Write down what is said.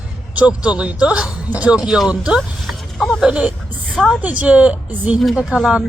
Çok doluydu, çok yoğundu. Ama böyle sadece zihnimde kalan